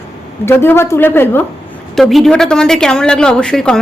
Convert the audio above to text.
যদিও বা তুলে ফেলবো। তো ভিডিওটা তোমাদের কেমন লাগলো অবশ্যই।